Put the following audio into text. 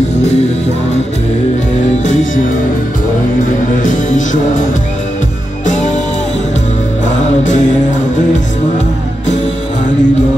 את הטלוויזיה, בואי נלך לישון. הרבה הרבה זמן אני לא.